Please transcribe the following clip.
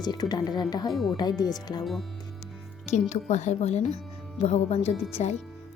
একটু ডান্ডা ডান্ডা হয় ওটাই দিয়ে চালাবো। কিন্তু কথায় বলে না, ভগবান যদি চায়।